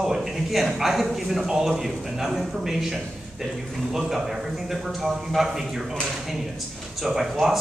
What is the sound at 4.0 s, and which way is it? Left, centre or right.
A man's voice, centre.